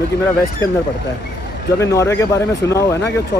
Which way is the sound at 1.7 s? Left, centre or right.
Centre.